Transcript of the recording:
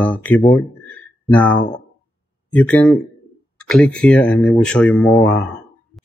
keyboard. Now you can click here and it will show you more.